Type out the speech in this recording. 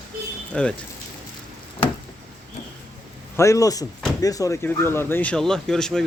Evet. Hayırlı olsun. Bir sonraki videolarda inşallah görüşmek üzere.